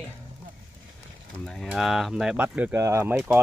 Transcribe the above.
Hôm nay bắt được mấy con.